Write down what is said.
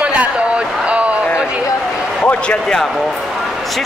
Andato oggi? Oggi andiamo. Si